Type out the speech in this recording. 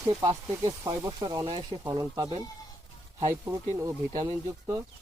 5 থেকে 6 বছর অনায়াসে ফলন পাবেন। হাই প্রোটিন ও ভিটামিনযুক্ত।